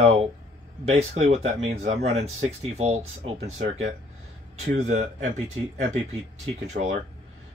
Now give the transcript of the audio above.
So basically what that means is I'm running 60 volts open circuit to the MPPT controller.